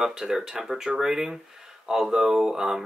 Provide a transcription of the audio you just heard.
Up to their temperature rating, although